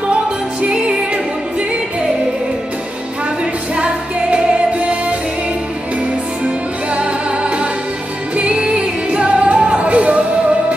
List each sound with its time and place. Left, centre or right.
0.1 s music: right
3.7 s music: right
7.0 s music: right